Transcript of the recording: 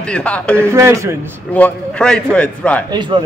Do that. The Kray twins. What? Kray twins, right. He's running.